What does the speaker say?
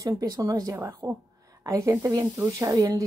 Empieza uno desde abajo. Hay gente bien trucha, bien.